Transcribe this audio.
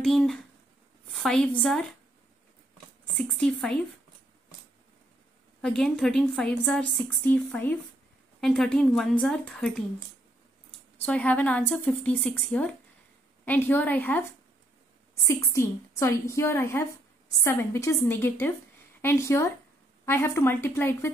13 fives are 65. Again 13 fives are 65 and 13 ones are 13. So I have an answer 56 here, and here I have 16. Sorry, here I have 7, which is negative, and here I have to multiply it with